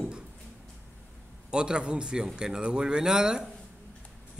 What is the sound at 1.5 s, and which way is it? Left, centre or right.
Speech, centre.